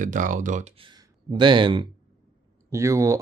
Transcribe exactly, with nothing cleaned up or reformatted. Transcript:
The dial dot. Then you will